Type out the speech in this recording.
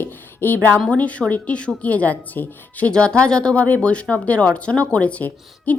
এই ব্রাহ্মণীর শরীরটি শুকিয়ে যাচ্ছে। সে যথাযথভাবে বৈষ্ণবদের অর্চনও করেছে, কিন্তু।